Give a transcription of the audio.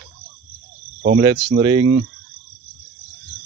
Vom letzten Regen.